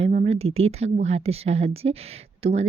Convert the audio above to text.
আমরা দিতেই থাকবো হাতের সাহায্যে। তোমাদের।